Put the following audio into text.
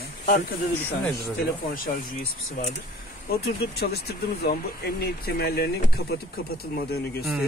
Arkada da bir tane telefon şarj USB'si vardır. Oturdup çalıştırdığımız zaman bu emniyet kemerlerinin kapatıp kapatılmadığını gösterir.